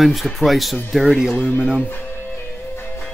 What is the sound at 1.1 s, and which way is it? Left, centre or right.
Speech, centre.